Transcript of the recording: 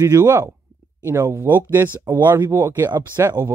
Do well. You know, wokeness, a lot of people get upset over.